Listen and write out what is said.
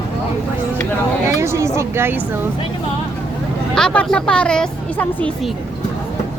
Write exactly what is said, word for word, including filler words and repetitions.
Yan yung sisig, guys, oh. Apat na pares, isang sisig.